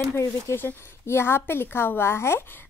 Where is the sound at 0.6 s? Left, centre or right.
Left.